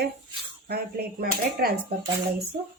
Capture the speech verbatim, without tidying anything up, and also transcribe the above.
હવે પ્લેટમાં આપણે ટ્રાન્સફર કરી લઈશું.